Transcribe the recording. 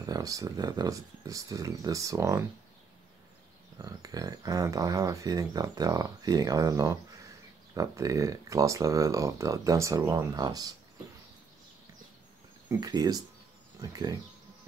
There's still this one. Okay, and I have a feeling that they are feeling, I don't know, that the class level of the dancer one has increased. Okay.